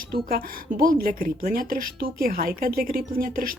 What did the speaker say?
Штука, болт для кріплення 3 штуки, гайка для кріплення 3 штуки.